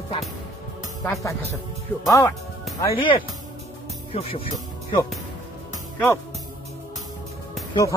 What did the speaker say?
تعال تعال تعال حسن، شوف باوع هاي ليش؟ شوف شوف شوف شوف شوف شوف.